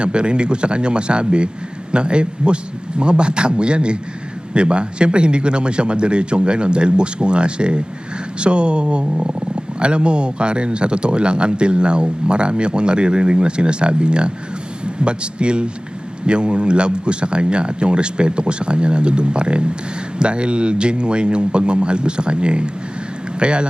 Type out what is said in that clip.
Pero hindi ko sa kanya masabi na, eh, boss, mga bata mo yan eh. 'Di ba? Siyempre, hindi ko naman siya madiretsong gano'n dahil boss ko nga siya eh. So, alam mo, Karen, sa totoo lang, until now, marami akong naririnig na sinasabi niya. But still, yung love ko sa kanya at yung respeto ko sa kanya nandoon pa rin. Dahil genuine yung pagmamahal ko sa kanya eh. Kaya lang,